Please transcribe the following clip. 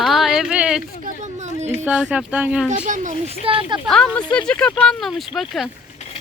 Aa evet. Kapanmamış. İsa Kaptan gelmiş. Kapanmamış da kapanmamış. Aa, mısırcı kapanmamış bakın.